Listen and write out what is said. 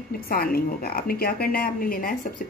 नुकसान नहीं होगा। आपने क्या करना है, आपने लेना है सबसे।